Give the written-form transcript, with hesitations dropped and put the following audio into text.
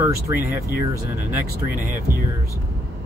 First 3.5 years and then the next 3.5 years.